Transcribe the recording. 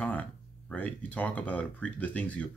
Time, right? You talk about the things you